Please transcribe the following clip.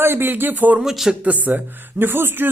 Bilgi formu çıktısı, nüfus